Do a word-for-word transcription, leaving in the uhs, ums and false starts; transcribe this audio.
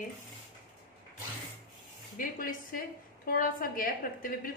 बिल्कुल इससे थोड़ा सा गैप रखते हुए।